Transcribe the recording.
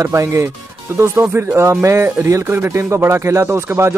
पाएंगे। तो दोस्तों फिर मैं real cricket team को बड़ा खेला, तो उसके बाद जो।